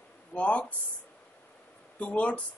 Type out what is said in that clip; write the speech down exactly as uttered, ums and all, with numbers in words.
Walks towards.